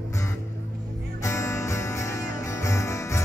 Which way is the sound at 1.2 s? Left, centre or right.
Left.